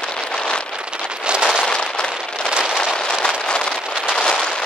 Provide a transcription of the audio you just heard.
(no speech)